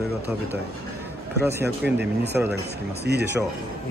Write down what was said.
れが食べたい。プラス100円でミニサラダがつきます。いいでしょう。